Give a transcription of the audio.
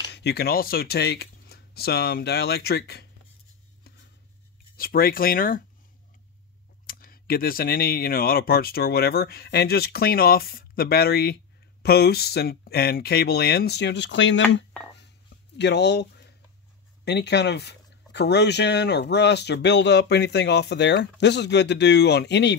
You can also take some dielectric spray cleaner, get this in any, you know, auto parts store, whatever, and just clean off the battery posts and cable ends. You know, just clean them, get all any kind of corrosion or rust or buildup, anything off of there. This is good to do on any